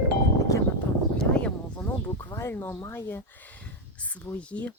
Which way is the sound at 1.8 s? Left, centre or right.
Left.